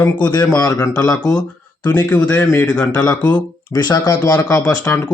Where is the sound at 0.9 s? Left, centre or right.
Left.